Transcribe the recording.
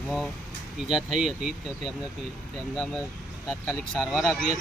ઈજા થઈ હતી તો તેમને અમે તાત્કાલિક સારવાર આપી હતી.